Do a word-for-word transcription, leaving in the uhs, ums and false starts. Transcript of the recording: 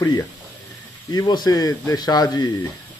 Fria. E você deixar de